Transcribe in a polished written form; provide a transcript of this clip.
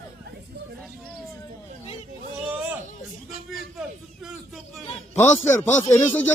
Oo, bu da büyük bak, tutmuyoruz topları. Pas ver pas Enes Hoca.